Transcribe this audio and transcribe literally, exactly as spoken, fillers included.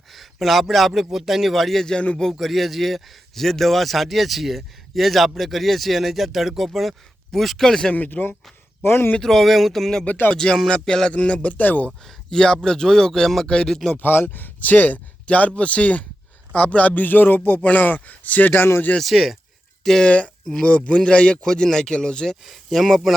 પણ આપણે આપણે પોતાની વાડીએ જે અનુભવ કરીએ છીએ, જે દવા છાંટીએ છીએ એ જ આપણે કરીએ છીએ. અને ત્યાં તડકો પણ પુષ્કળ છે મિત્રો. પણ મિત્રો હવે હું તમને બતાવું, જે હમણાં પહેલાં તમને બતાવ્યો એ આપણે જોયો કે એમાં કઈ રીતનો ફાલ છે. ત્યાર પછી આપણે આ બીજો રોપો પણ શેઢાનો જે છે તે ભૂંદરાએ ખોદી નાખેલો છે, એમાં પણ.